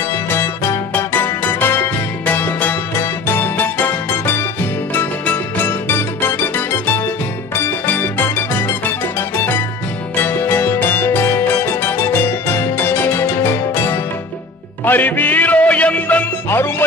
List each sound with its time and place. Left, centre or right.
0.3 s music: left
7.8 s music: left
10.2 s music: left
16.4 s music: left